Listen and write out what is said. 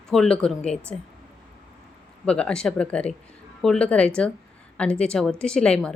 Fold करून घ्यायचं आहे. बघा, अशा प्रकारे फोल्ड करायचं आणि त्याच्यावरती शिलाई मारून.